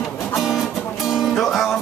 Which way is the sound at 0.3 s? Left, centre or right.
Centre.